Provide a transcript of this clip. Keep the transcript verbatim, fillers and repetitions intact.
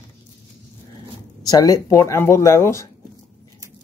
Sale por ambos lados.